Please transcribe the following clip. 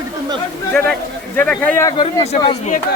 যেটা যেটা খাইয়া গরিব মানুষে বাঁচবো।